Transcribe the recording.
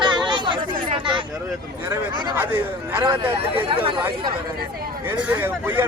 நிறைவேற்றணும். அது நிறைவேற்றத்துக்கு எதுக்கு அவர் வாசிட்டு வர்றாரு? எதுக்கு பொய்யா?